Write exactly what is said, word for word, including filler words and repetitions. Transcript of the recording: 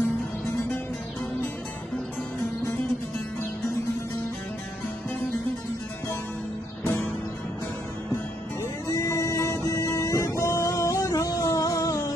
Eridi.